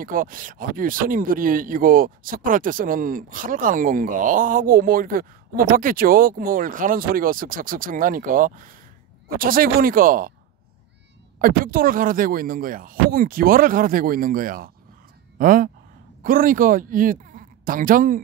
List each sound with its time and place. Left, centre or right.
0.0 s speech: right
11.3 s speech: right